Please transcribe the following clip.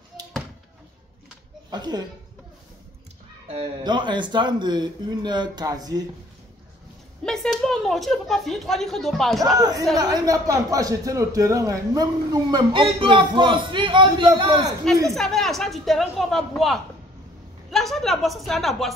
Ok. Donc, instant de une heure casier. Mais c'est long, non? Tu ne peux pas finir 3 litres d'eau par jour. Ah, il n'a pas encore acheté le terrain, hein. Même nous-mêmes, on Il doit construire au village. Est-ce que c'est avec l'argent du terrain qu'on va boire? L'argent de la boisson, c'est l'argent de la boisson.